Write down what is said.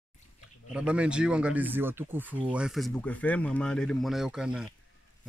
Marahaba mendji wangalizi watukufu wa Facebook FM, hama ndeli mwona yokana